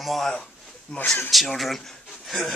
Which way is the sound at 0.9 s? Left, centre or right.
Centre.